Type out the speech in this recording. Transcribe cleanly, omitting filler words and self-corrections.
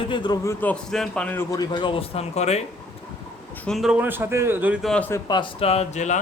দ্রবীভূত অক্সিজেন পানির উপরিভাগে অবস্থান করে। সুন্দরবনের সাথে জড়িত আছে 5টা জেলা।